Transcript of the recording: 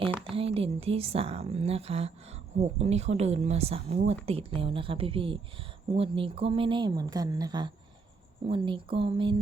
แอดให้เด่นที่3นะคะ6นี่เขาเดินมา3งวดติดแล้วนะคะพี่ๆงวดนี้ก็ไม่แน่เหมือนกันนะคะ งวดนี้ก็ไม่